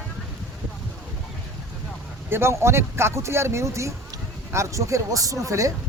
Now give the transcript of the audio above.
এবং অনেক কাকুতি আর মিনতি আর চোখের অশ্রু ফেলে।